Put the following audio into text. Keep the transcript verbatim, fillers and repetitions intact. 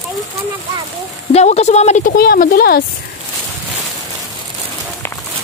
Ay, ka nag-agi. Di, huwag ka sumama dito, kuya. Madulas.